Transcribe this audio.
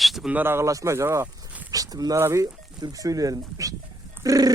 Bunlar ağırlaşmayacak ha. Bunlara bir türkü söyleyelim.